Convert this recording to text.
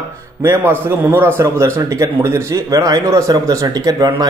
மே மாதத்துக்கு 300 சிறப்பு தரிசனம் டிக்கெட் முடிஞ்சிருச்சு. வேணா 500 சிறப்பு தரிசனம் டிக்கெட் வேணும்னா.